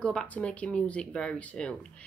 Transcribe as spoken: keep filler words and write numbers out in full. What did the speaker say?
Go back to making music very soon.